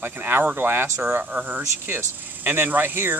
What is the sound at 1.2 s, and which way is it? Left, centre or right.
Speech, right.